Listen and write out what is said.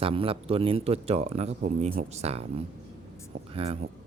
สำหรับตัวเน้นตัวเจาะนะครับผมมี 63 65 6